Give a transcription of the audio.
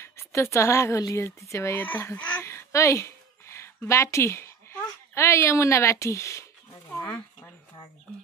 यस्तो चलाएको लियो चाहिँ भयो त। ओइ बाठी, ओइ यमुना बाठी।